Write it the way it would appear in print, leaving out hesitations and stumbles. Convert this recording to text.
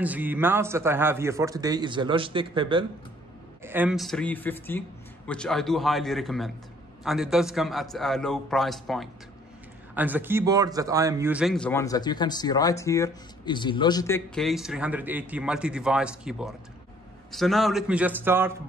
The mouse that I have here for today is the Logitech Pebble M350, which I do highly recommend, and it does come at a low price point. And the keyboard that I am using, the one that you can see right here, is the Logitech K380 multi-device keyboard. So now let me just start.